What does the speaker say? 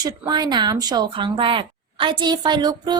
ชุดว่ายน้ำโชว์ครั้งแรก IG ไฟลุกพรึ